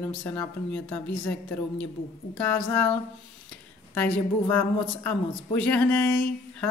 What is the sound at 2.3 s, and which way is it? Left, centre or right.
Speech, centre.